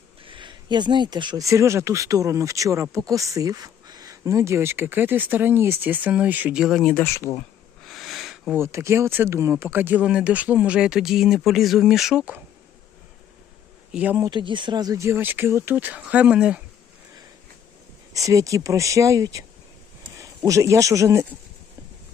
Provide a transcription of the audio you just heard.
Я, знаєте що, Сережа ту сторону вчора покосив. Ну, девочки, к этой стороне, естественно, еще дело не дошло. Вот, так я оце думаю, поки діло не дошло, може, я тоді і не полізу в мішок. Я му тоді сразу, девочки, отут, хай мене святі прощають. Уже, я ж уже не.